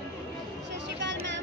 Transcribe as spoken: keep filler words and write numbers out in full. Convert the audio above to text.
ست شری اکال میم۔